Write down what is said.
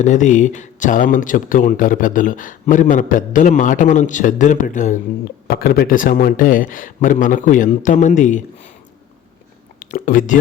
అనేది చాలామంది చెప్తూ ఉంటారు పెద్దలు. మరి మన పెద్దల మాట మనం పక్కన పెట్టేశాము అంటే మరి మనకు ఎంతమంది విద్య.